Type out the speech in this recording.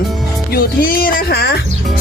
อยู่ที่นะคะ